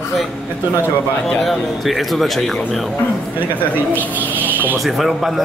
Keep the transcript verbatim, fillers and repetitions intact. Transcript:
Es tu noche, papá. Sí, es tu noche, hijo mío. Tienes que hacer así. Como si fuera un panda.